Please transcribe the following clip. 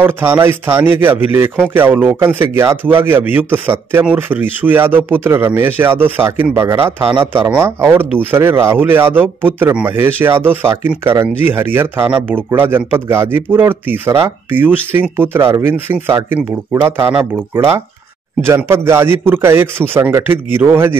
और थाना स्थानीय के अभिलेखों के अवलोकन से ज्ञात हुआ कि अभियुक्त सत्यम उर्फ रिशु यादव पुत्र रमेश यादव साकिन बघरा थाना तरवा और दूसरे राहुल यादव पुत्र महेश यादव साकिन करंजी हरिहर थाना बुड़कुड़ा जनपद गाजीपुर और तीसरा पीयूष सिंह पुत्र अरविंद सिंह साकिन बुड़कुड़ा थाना बुड़कुड़ा जनपद गाजीपुर का एक सुसंगठित गिरोह है।